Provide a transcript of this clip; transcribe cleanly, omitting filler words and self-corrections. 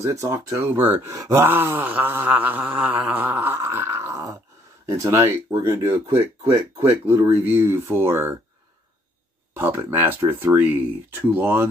It's October. And tonight we're going to do a quick, quick, quick little review for Puppet Master 3, Toulon.